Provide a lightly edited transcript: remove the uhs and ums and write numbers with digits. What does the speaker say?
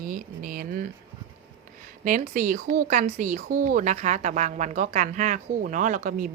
เน้น 4 คู่กัน 4 คู่นะคะ แต่บางวันก็กัน 5 คู่เนาะแล้วก็มี